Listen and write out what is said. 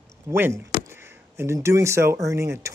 win. And in doing so, earning a